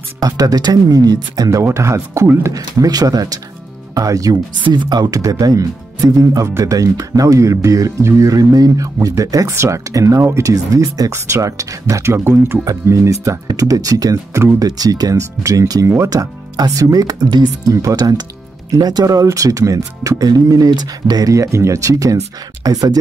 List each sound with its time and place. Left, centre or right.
0.2 s speech: right
1.6 s speech: right
2.5 s speech: right
4.6 s speech: right
14.6 s speech: right
17.8 s speech: right